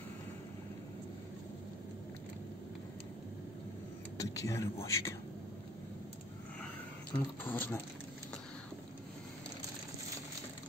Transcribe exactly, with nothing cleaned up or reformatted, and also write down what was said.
Такі грибочки. Ну, поверни.